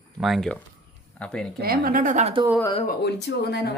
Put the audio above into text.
Mango. അപ്പോൾ എനിക്ക് വേഗം പറഞ്ഞോട്ടോ, തണുത്ത് ഒലിച്ചു പോകുന്നതിന്.